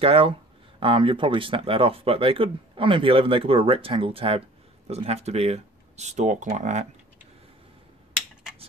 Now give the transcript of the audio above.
Scale, you'd probably snap that off, but they could, on MP11 they could put a rectangle tab. Doesn't have to be a stalk like that.